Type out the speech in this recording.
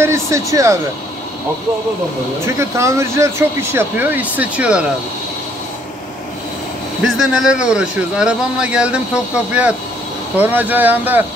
İş seçiyor abi. Haklı abi adamlar ya. Çünkü tamirciler çok iş yapıyor, iş seçiyorlar abi. Biz de nelerle uğraşıyoruz. Arabamla geldim Topkapı'ya, tornacı ayağında.